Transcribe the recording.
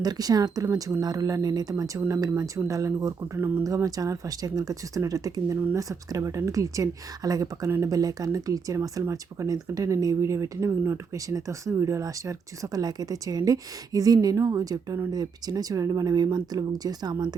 అందరికీ శరణార్థులు మంచిగా ఉన్నారు. నేనైతే మంచిగా ఉన్నా, మీరు మంచిగా ఉండాలని కోరుకుంటున్నాను. ముందుగా మా channel first time కనుక చూస్తున్నట్టయితే కింద ఉన్న subscribe button click చేయండి. అలాగే పక్కన ఉన్న బెల్ ఐకాన్ని క్లిక్ చేయడం అసలు మర్చిపోకండి. ఎందుకంటే నేను ఏ వీడియో పెట్టినా మీకు నోటిఫికేషన్ అయితే వస్తుంది. వీడియో లాస్ట్ వరకు చూసి ఒక లైక్ అయితే చేయండి. ఇది నేను జెప్టో నుండి తెప్పించిన. చూడండి, మనం ఏ మంత్లో బుక్ చేస్తే ఆ మంత్.